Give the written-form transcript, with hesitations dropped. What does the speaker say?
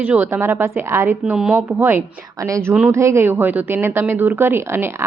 જો તમારા પાસે આ રીતનું મોપ હોય અને જૂનું થઈ ગયું હોય તો તેને તમે દૂર કરી અને